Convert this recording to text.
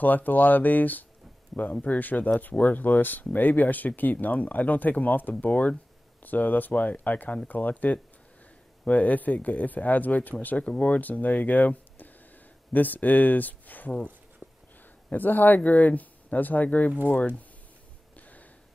Collect a lot of these, but I'm pretty sure that's worthless. Maybe I should keep them. I don't take them off the board, so that's why I kind of collect it. But if it adds weight to my circuit boards, then there you go. This is, it's a high grade. That's high grade board.